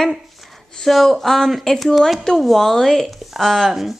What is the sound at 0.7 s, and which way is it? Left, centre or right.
Speech, centre.